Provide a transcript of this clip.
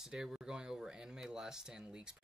Today we're going over Anime Last Stand Leaks.